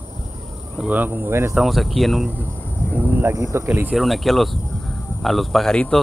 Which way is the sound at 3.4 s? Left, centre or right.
Right.